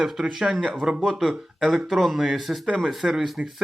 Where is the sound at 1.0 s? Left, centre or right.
Centre.